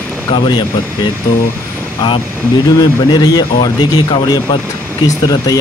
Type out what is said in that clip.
कांवरिया पथ पे। तो आप वीडियो में बने रहिए और देखिए कांवरिया पथ किस तरह तैयार।